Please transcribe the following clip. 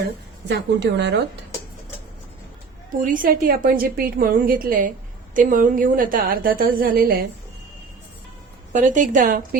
झाकून ठेवणार आहोत. पुरीसाठी आपण जे पीठ मळून घेतलंय ते मळून घेऊन आता अर्धा तास झालेला आहे. परत एकदा.